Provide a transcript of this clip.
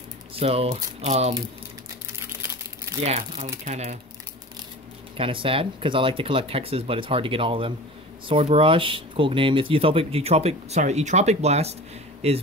So, yeah, I'm kind of sad because I like to collect hexes, but it's hard to get all of them. Sword Barrage, cool name. It's Entropic Blast is